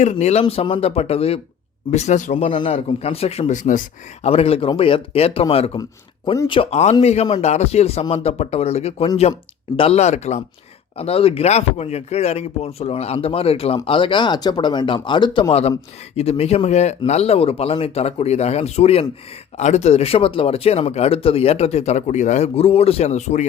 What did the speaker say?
நிலம் சம்பந்தப்பட்டது பிஸ்னஸ் ரொம்ப நல்லா இருக்கும். கன்ஸ்ட்ரக்ஷன் பிஸ்னஸ் அவர்களுக்கு ரொம்ப ஏற்றமாக இருக்கும். கொஞ்சம் ஆன்மீகம் அண்ட் அரசியல் சம்பந்தப்பட்டவர்களுக்கு கொஞ்சம் டல்லாக இருக்கலாம். அதாவது கிராஃப் கொஞ்சம் கீழே இறங்கி போகணும்னு சொல்லுவாங்க, அந்த மாதிரி இருக்கலாம். அதுக்காக அச்சப்பட வேண்டாம். அடுத்த மாதம் இது மிக மிக நல்ல ஒரு பலனை தரக்கூடியதாக, சூரியன் அடுத்தது ரிஷபத்தில் வரைச்சே நமக்கு அடுத்தது ஏற்றத்தை தரக்கூடியதாக குருவோடு சேர்ந்த சூரியன்.